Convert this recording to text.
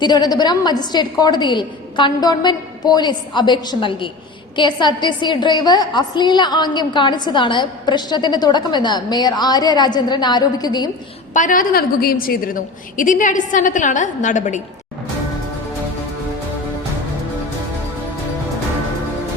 Thiruvananthapuram magistrate കോടതിയിൽ cantonment police അപേക്ഷ നൽകി. KSRTC driver അശ്ലീല ആംഗ്യം കാണിച്ചതാണ് പ്രശ്നത്തിന് തുടക്കമെന്ന് മേയർ ആര്യ രാജേന്ദ്രൻ ആരോപിക്കുകയും പരാതി നൽകുകയും ചെയ്തിരുന്നു. ഇതിന്റെ അടിസ്ഥാനത്തിലാണ് നടപടി.